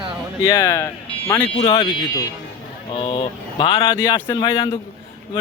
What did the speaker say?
ইয়া মানিকপুরে হয় বিক্রি তো। ও ভাড়া দিয়ে আসছেন ভাই জান তো।